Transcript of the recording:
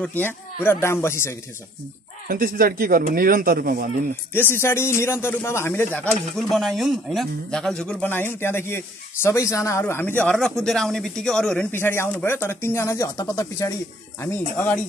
यहाँ पुरा डाम बसिसकेको थियो सर। अनि त्यस पछाडि के गर्नु निरन्तर रूपमा भनिदिनु न। त्यस पछाडि निरन्तर रूपमा अब हामीले झाकाल झुकुल बनायौँ होइन, झाकाल झुकुल बनायौँ। त्यहाँदेखि सबैजनाहरू हामी चाहिँ हर्र कुदेर आउने बित्तिकै अरूहरू पनि पछाडि आउनुभयो, तर तिनजना चाहिँ हत्तपत्त पछाडि हामी अगाडि।